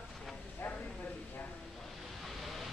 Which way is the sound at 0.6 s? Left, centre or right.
Left.